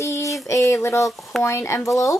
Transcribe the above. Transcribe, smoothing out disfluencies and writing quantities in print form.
Leave a little coin envelope.